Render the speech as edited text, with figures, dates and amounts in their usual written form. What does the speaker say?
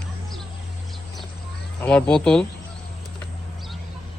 আমার বোতল।